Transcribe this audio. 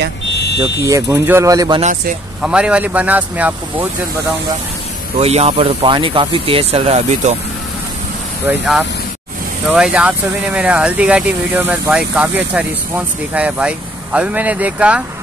जो कि ये गुंजोल वाली बनास है, हमारी वाली बनास मैं आपको बहुत जल्द बताऊंगा। तो यहाँ पर तो पानी काफ़ी तेज चल रहा है अभी तो। भाई आप सभी ने मेरे हल्दी घाटी वीडियो में भाई काफ़ी अच्छा रिस्पॉन्स दिखाया भाई। अभी मैंने देखा।